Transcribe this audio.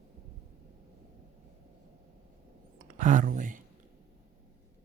พารวย